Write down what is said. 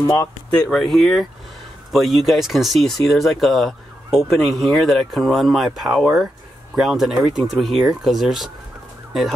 Mocked it right here, but you guys can see there's like a opening here that I can run my power, ground, and everything through here, because there's,